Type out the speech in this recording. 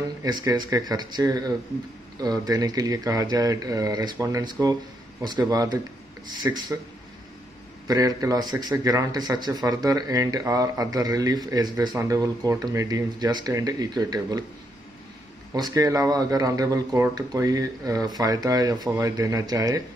इस केस के खर्चे देने के लिए कहा जाए रेस्पोंडेंट्स को। उसके बाद 6 prayer clause 6, grant such further and or other relief as this honourable court may deem just and equitable. उसके अलावा अगर ऑनरेबल कोर्ट कोई फ़ायदा या फ़वाइद देना चाहे।